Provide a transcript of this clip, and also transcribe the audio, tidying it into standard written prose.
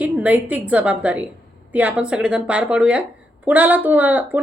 नैतिक जबाबदारी आहे, ती आपण सगळेजण पार पाडूया. पुन्हा.